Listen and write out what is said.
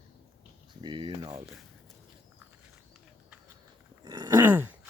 Büyüğünü aldım.